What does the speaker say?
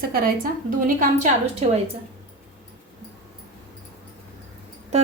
करायचं, दोन्ही काम चालूच ठेवायचं. तर.